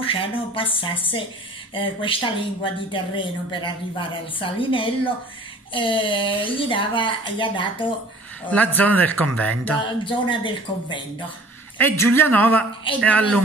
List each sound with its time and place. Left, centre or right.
0.0 s speech: centre
12.9 s speech: centre